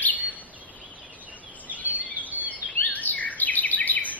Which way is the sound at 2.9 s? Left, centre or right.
Left.